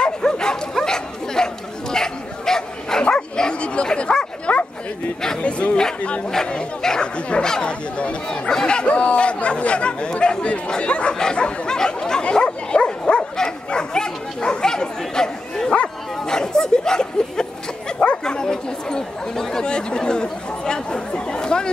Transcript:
On nous dit de leur faire confiance, mais... Oh, bah oui, alors pourquoi tu fais? Comme avec le scope de l'autre côté du pneu.